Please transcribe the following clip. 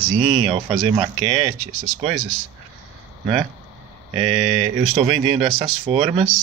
Ou fazer maquete, essas coisas, né? Eu estou vendendo essas formas.